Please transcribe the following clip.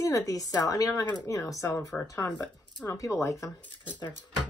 Seen that these sell. I mean, I'm not gonna, you know, sell them for a ton, but you know, people like them because they're